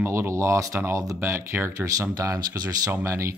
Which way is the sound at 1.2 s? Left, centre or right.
Right.